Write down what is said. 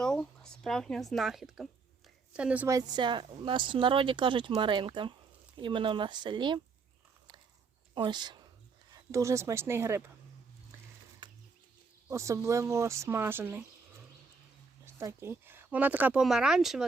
Справжня знахідка. Це називається, у нас в народі кажуть, маринка. Іменно у нас в селі. Ось. Дуже смачний гриб. Особливо смажений. Ось такий. Вона така помаранчева.